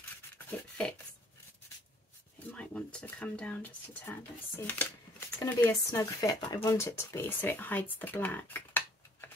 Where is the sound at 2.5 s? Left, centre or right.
Centre.